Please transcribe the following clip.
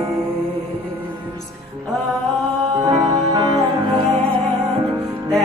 There's a land.